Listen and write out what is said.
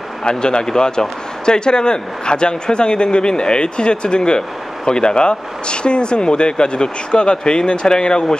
안전하기도 하죠. 자, 이 차량은 가장 최상위 등급인 LTZ 등급, 거기다가 7인승 모델까지도 추가가 돼 있는 차량이라고 보시면